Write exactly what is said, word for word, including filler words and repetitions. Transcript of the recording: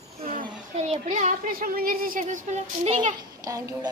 சரி, எப்படியும் ஆப்ரேஷன் முடிஞ்சிருச்சு, சக்ஸஸ்ஃபுல்லாக. எந்திரிங்க. Thank you.